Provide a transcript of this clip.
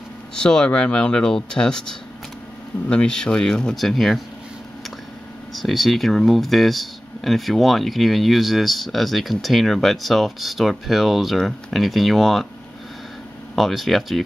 So I ran my own little test. Let me show you what's in here. So you see you can remove this, and if you want, you can even use this as a container by itself to store pills or anything you want. Obviously after you